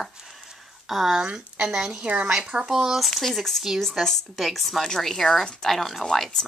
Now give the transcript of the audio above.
And then here are my purples. Please excuse this big smudge right here. I don't know why it's